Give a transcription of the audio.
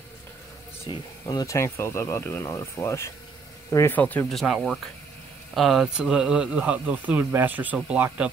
Let's see, when the tank fills up, I'll do another flush. The refill tube does not work. So the Fluidmaster is so blocked up.